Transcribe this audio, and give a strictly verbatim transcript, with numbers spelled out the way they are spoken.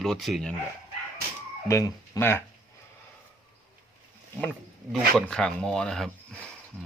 รถซื้อหยังก็ เบิ่งมา มันอยู่ค่อนข้างเหมาะนะครับ